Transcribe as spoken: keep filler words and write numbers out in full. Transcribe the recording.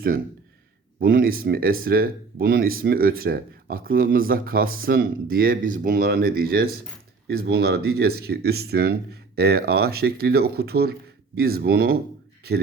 Üstün. Bunun ismi esre, bunun ismi ötre. Aklımızda kalsın diye biz bunlara ne diyeceğiz? Biz bunlara diyeceğiz ki üstün E A şekliyle okutur. Biz bunu